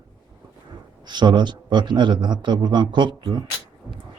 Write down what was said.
Şuralar bakın eridi. Hatta buradan koptu.